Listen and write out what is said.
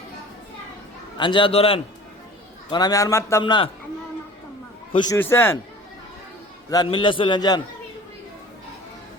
আঞ্জা ধরেন, কারণ আমি আর মারতাম না। খুশি হয়েছেন? যান, মিল্লা চলেন, যান।